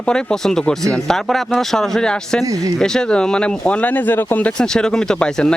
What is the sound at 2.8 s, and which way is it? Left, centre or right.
A man's voice, centre.